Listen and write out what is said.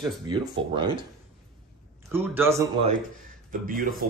Just beautiful, right? Who doesn't like the beautiful